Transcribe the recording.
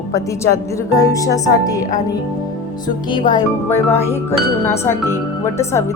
पतीच्या दीर्घायुष्यासाठी आणि सुखी वैवाहिक जीवनासाठी वटसावित्री.